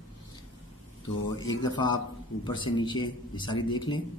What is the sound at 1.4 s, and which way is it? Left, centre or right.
Speech, centre.